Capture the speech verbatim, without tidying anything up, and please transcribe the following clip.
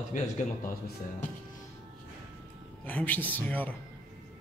بيها إيش قد ما طارت بالسيارة. اهم شيء السيارة.